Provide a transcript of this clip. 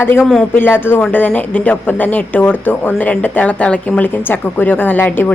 അധികം മൂപ്പില്ലാത്തത് കൊണ്ട് തന്നെ ഇതിന്റെ ഒപ്പം തന്നെ ഇട്ട് കൊടുത്തു. ഒന്ന് രണ്ട് തിള തിളയ്ക്കുമ്പോഴേക്കും ചക്കക്കുരുവൊക്കെ നല്ല അടിപൊളി.